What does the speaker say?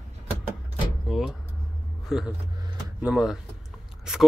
O. Nima?